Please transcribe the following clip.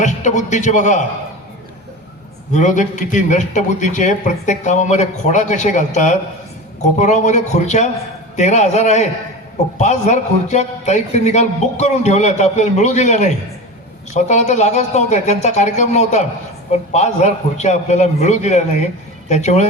नष्ट बुद्धीचे बघा, विरोधक किती नष्ट बुद्धीचे, प्रत्येक कामामध्ये खोडा कसे घालतात. कोपरगावमध्ये खुर्च्या 13,000 आहेत, पण 5,000 खुर्च्या ताईचे निकाल बुक करून ठेवल्या, तर आपल्याला मिळू दिल्या नाही. स्वतःला तर लागच नव्हता, त्यांचा कार्यक्रम नव्हता, पण 5,000 खुर्च्या आपल्याला मिळू दिल्या नाही. त्याच्यामुळे.